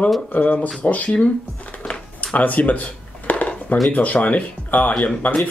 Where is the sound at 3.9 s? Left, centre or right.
Left.